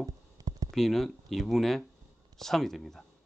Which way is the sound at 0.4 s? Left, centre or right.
Right.